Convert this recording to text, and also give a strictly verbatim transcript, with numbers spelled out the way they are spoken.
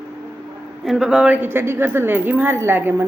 એને પપ્પા વળી કે ચડી કરતા લેગી મારી લાગે મને.